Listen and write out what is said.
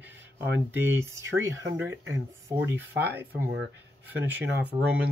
On day 345, and we're finishing off Romans.